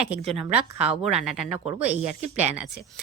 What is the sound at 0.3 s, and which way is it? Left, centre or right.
Speech, centre.